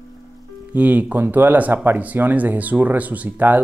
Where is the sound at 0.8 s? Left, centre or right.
Right.